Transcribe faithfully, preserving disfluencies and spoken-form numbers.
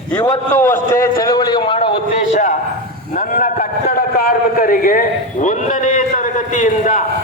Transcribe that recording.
ಇವತ್ತು ಅಷ್ಟೇ ಚಳವಳಿ ಮಾಡೋ ಉದ್ದೇಶ ನನ್ನ ಕಟ್ಟಡ ಕಾರ್ಮಿಕರಿಗೆ ಒಂದನೇ ತರಗತಿಯಿಂದ.